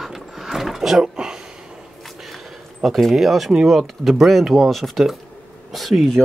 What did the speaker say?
So, okay, he asked me what the brand was of the 3